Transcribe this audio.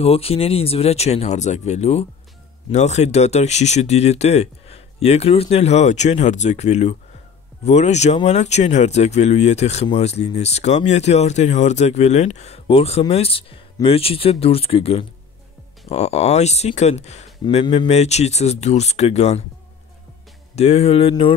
Հոգիները ինձ վրա չեն հարձակվելու։ Նախ այդ դատարկ շիշը դիր էտե, երկրորդն էլ հա, չեն հարձակվելու։ Որոշ ժամանակ չեն հարձակվելու, եթե խմած լինես, կամ եթե արդեն հարձակվել են, որ խմես, մեջիցդ դուրս կգան։ Այսինքն, մեջիցս դուրս կգան։ Դե հələ նոր։